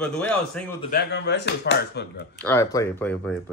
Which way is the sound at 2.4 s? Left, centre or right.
Centre.